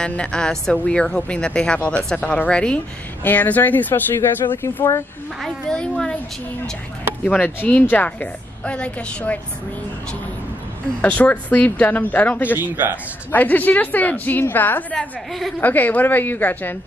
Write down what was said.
And so we are hoping that they have all that stuff out already. And is there anything special you guys are looking for? I really want a jean jacket. You want a jean jacket? Or a short sleeve jean. A short sleeve denim, I don't think it's Jean vest. Did she just say a jean vest? Whatever. Okay, what about you, Gretchen?